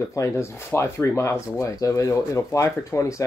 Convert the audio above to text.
The plane doesn't fly 3 miles away. So it'll fly for 20 seconds.